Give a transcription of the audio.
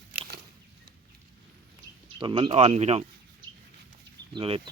ต้นมันอ่อนพี่น้อง ก็เลย